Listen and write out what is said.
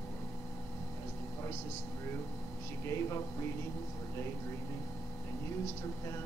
As the crisis grew, she gave up reading for daydreaming and used her pen.